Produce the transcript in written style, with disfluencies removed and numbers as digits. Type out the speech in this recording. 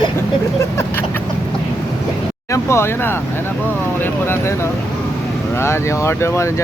Ayan po, ayan na. Ayan na po, ang liempo natin, oh. Alright, yung order mo nandiyan.